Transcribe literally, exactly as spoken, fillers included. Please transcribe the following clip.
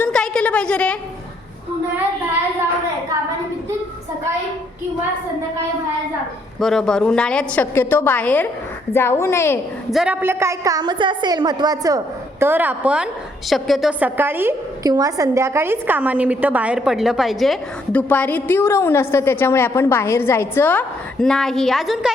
काय केलं पाहिजे रे? उन्हाळ्यात बाहेर जाऊ नये. कामानिमित्त सकाळी किंवा संध्याकाळी बाहेर जावे. बरोबर, उन्हाळ्यात शक्यतो बाहेर जाऊ नये. जर आपलं काय कामच असेल महत्त्वाचं तर आपण शक्यतो सकाळी किंवा संध्याकाळीच कामानिमित्त बाहेर पडलं पाहिजे. दुपारी तीव्र ऊन असतं, त्याच्यामुळे आपण बाहेर जायचं नाही. अजून काय?